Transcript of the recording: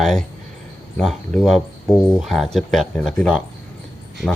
ายเนาะ หรือว่าปู่ 578 นี่แหละพี่น้องเนาะ